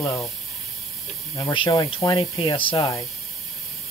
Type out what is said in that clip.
And we're showing 20 psi.